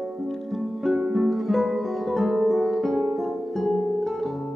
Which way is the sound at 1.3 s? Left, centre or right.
Centre.